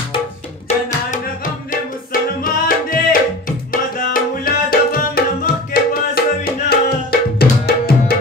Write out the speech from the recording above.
جانان غم دی مسلمان دی، ما دا ملا د بانګ نه مخکې پاسوي نه.